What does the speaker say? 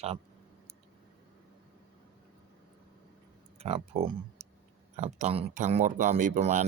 ครับ ครับผม ครับ ทั้งหมดก็มีประมาณ